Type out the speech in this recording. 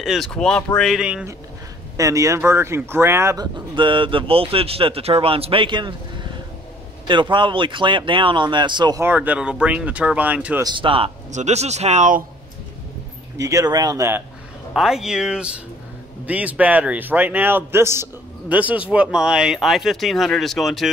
Is cooperating and the inverter can grab the voltage that the turbine's making, it'll probably clamp down on that so hard that it'll bring the turbine to a stop. So this is how you get around that. I use these batteries. Right now, this is what my i1500 is going to.